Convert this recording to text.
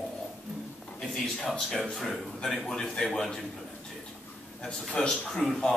If these cuts go through than it would if they weren't implemented. That's the first crude